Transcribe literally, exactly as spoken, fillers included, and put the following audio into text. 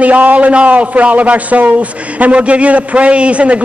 The all in all for all of our souls. And we'll give you the praise and the glory.